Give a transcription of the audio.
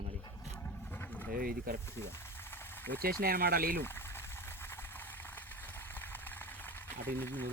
మరి ఇది కరెక్ట్ సీదా వచ్చేసినాయి అనమాట నీళ్ళు. అటు.